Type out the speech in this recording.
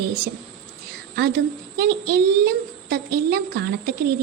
ദേശം. അതും ഞാൻ എല്ലാം കാണത്തക്ക രീതിയിൽ.